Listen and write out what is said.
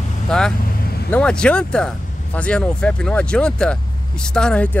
Tá? Não adianta fazer NoFap, não adianta estar na retenção.